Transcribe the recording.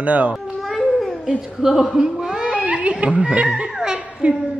No. It's Chloe. Why?